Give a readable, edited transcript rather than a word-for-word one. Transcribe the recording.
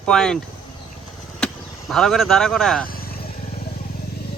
Point ভালো করে দাঁড়া করা।